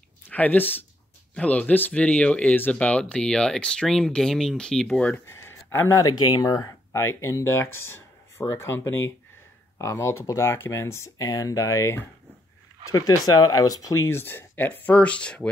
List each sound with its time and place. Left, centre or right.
0.3 s speech: left
5.2 s a sound: left
5.9 s speech: left
6.9 s speech: left
11.1 s speech: left
12.9 s speech: left; by 15.5 s centre